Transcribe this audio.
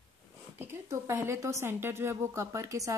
ठीक है, तो पहले तो सेंटर जो है वो कपर के साथ।